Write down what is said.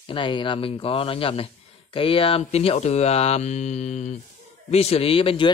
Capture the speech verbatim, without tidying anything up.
Cái này là mình có nói nhầm này. Cái uh, tín hiệu từ um, vi xử lý bên dưới.